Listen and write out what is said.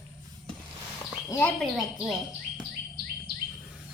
இதை எப்படி வச்சு?